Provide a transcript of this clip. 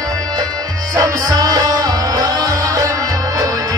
शमशान।